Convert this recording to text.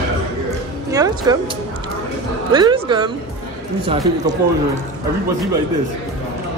Yeah, it's good. It is good. You trying to keep your composure. Everybody like this.